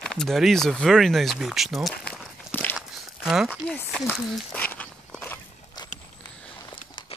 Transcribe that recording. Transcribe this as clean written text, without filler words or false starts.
That is a very nice beach, no? Huh? Yes, it is.